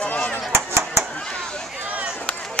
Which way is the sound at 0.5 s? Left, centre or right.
Right.